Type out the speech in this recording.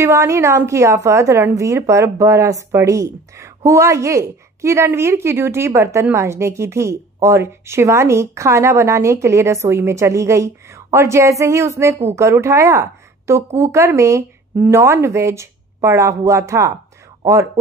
शिवानी नाम की आफत रणवीर पर बरस पड़ी। हुआ ये कि रणवीर की ड्यूटी बर्तन मांजने की थी और शिवानी खाना बनाने के लिए रसोई में चली गई और जैसे ही उसने कुकर उठाया तो कुकर में नॉन वेज पड़ा हुआ था और।